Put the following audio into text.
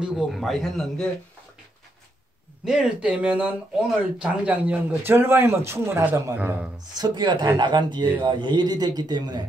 많이 했는데 내일 떼면은 오늘 장작 연그 절반이면 충분하단 말이야. 습기가 다 나간 뒤에가 예열이 됐기 때문에.